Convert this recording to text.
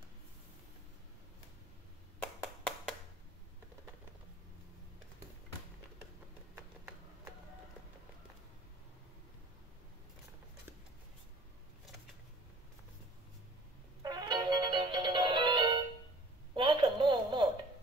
Whack-a-mole mode.